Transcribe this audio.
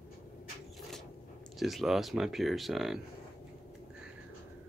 Just lost my pure sign.